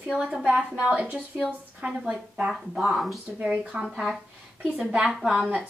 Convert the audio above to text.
Feel like a bath melt. It just feels kind of like bath bomb, just a very compact piece of bath bomb that